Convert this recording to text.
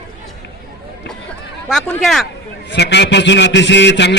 वाकून खेळा. सकाळपासून अतिशय चांगल्या.